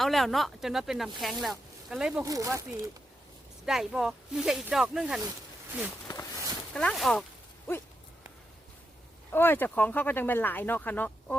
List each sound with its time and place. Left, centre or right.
0.0 s speech: centre
2.2 s speech: centre
3.7 s speech: centre
6.1 s a sound: centre
6.7 s speech: centre
9.3 s speech: centre